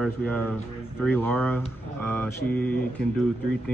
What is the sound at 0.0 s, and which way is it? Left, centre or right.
Speech, centre.